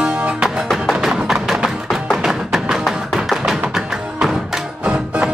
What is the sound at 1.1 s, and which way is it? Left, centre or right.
Music, centre.